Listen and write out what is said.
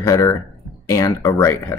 Header and a right header.